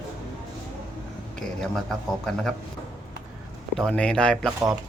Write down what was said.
โอเค เดี๋ยวมาประกอบกันนะครับ ตอนนี้ได้ประกอบ